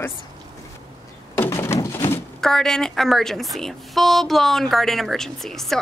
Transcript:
Garden emergency, full-blown garden emergency. So